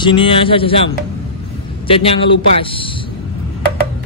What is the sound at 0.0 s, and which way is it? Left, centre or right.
Speech, centre.